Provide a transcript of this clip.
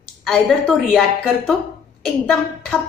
Either तो react करतो एकदम ठप.